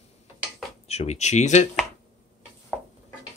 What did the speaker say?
Should we cheese it?